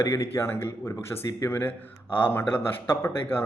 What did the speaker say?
പരിഗണിക്കുകയാണെങ്കിൽ ഒരുപക്ഷെ CPM-ന് ആ മണ്ഡലം നഷ്ടപ്പെട്ടേക്കാനുള്ള.